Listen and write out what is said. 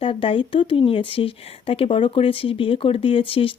তার দায়িত্ব তুই নিয়েছিস, তাকে বড় করেছিস, বিয়ে করে দিয়েছিস।